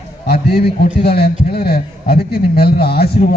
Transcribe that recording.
ಆ ದೇವಿ ಕೊಟ್ಟಿದ್ದಾಳೆ ಅಂತ ಹೇಳಿದ್ರೆ ಅದಕ್ಕೆ ನಿಮ್ಮೆಲ್ಲರ ಆಶೀರ್ವಾದ.